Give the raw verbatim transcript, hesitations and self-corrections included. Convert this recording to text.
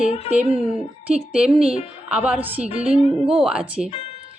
তেমনি ঠিক তেমনি আবার শিবলিঙ্গও আছে।